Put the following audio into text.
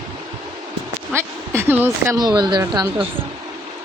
Muskan mobile ধরে টানতেছে।